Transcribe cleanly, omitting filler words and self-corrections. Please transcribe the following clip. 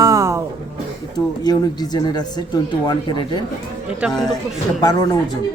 একটু ইউনিক ডিজাইনের আছে, 21 ক্যারেটের। এটা কিন্তু খুব এটা 12 আনা ওজন।